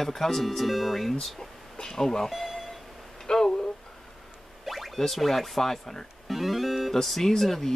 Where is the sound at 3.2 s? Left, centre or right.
Centre.